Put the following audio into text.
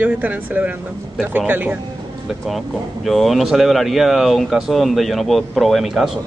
Ellos estarán celebrando la fiscalía. Desconozco. Yo no celebraría un caso donde yo no puedo probar mi caso.